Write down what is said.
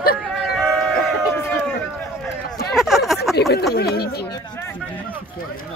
Be with the winning team.